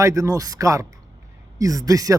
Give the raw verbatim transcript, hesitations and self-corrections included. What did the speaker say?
Знайдено скарб із десяти.